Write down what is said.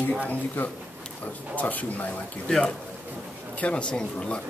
When you got a tough shooting night like you did, Kevin seems reluctant.